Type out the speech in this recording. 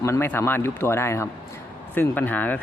มันไม่สามารถยุบตัวได้นะครับ ซึ่งปัญหาก็